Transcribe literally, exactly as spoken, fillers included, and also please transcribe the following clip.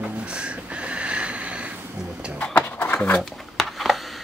す。ももちゃん、この。